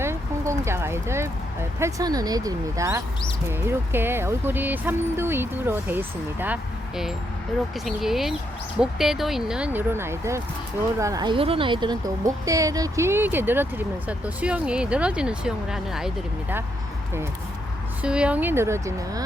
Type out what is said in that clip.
홍공작 아이들 8,000원 해드립니다. 예, 이렇게 얼굴이 3두 2두로 되어 있습니다. 예, 이렇게 생긴 목대도 있는 이런 아이들, 요런 아이들은 또 목대를 길게 늘어뜨리면서 또 수영이 늘어지는 수영을 하는 아이들입니다. 예, 수영이 늘어지는.